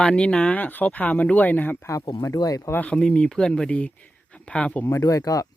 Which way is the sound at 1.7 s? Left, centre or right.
Left.